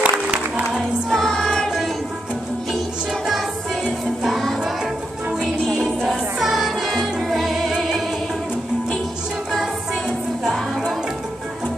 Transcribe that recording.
Life's garden, each of us is a flower. We need the sun and rain. Each of us is a flower.